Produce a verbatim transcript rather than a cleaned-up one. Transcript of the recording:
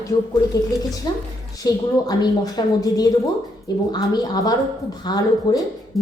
Cube করে কেটে রেখেছিলাম, সেইগুলো আমি মশলার মধ্যে দিয়ে দেবো এবং আমি আবারও খুব ভালো করে।